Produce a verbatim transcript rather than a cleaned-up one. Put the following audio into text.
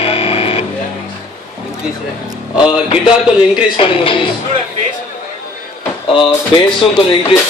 Guitar கொஞ்சம் increase பண்ணுங்க please. பேஸும் கொஞ்சம் இன்க்ரீஸ்.